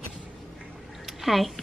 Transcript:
Hi.